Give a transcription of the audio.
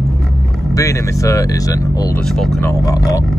Being in my 30s and old as fuck and all that lot,